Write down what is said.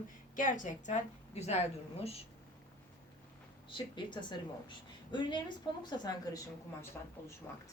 Gerçekten güzel durmuş. Şık bir tasarım olmuş. Ürünlerimiz pamuk saten karışımı kumaştan oluşmakta.